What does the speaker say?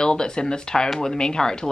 That's in this town where the main character